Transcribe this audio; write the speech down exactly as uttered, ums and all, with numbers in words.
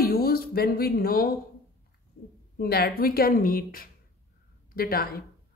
Used when we know that we can meet the time.